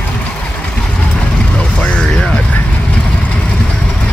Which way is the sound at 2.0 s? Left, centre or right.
Centre.